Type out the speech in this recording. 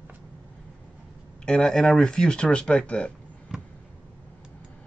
And I refuse to respect that.